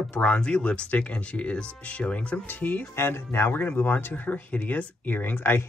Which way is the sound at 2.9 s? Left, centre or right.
Left.